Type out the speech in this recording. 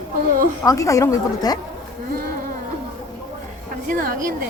어머. 아기가 이런 거 입어도 돼? 당신은 아기인데.